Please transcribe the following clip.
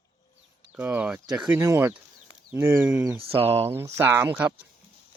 ก็จะขึ้นทั้งหมด 1 2 3 ครับ